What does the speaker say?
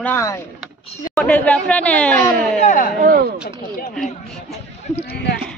भट होग्राफ्रानो।